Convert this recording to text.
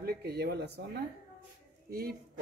Que lleva la zona y.